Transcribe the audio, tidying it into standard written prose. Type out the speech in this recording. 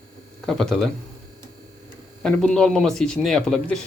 Kapatalım. Yani bunun olmaması için ne yapılabilir?